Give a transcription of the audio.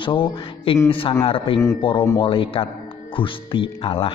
Ing sangareping para malaikat Gusti Allah.